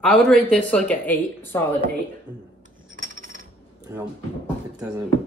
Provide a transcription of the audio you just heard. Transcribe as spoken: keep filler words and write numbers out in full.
I would rate this like an eight, solid eight. No, it doesn't.